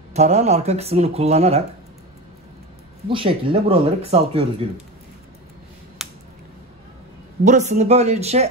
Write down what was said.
Tarağın arka kısmını kullanarak bu şekilde buraları kısaltıyoruz gülüm. Burasını böylece